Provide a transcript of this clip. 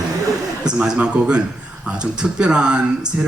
그래서 마지막 곡은 좀 특별한 새로.